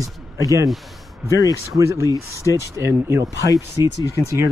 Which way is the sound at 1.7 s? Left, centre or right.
Right.